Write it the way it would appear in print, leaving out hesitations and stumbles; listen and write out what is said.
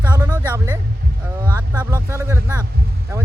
चालू नव्हते आपले, आत्ता ब्लॉग चालू केलेत ना, त्यामुळे.